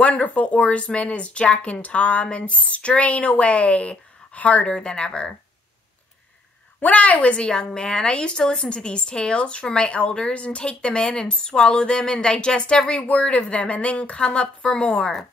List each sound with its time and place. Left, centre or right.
0.0 s a woman's voice: left
6.8 s a woman's voice: left